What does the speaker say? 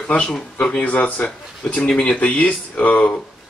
Наша организация, но тем не менее это есть.